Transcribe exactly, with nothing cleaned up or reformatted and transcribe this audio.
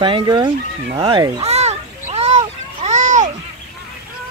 Finger. Nice. Oh, oh, oh.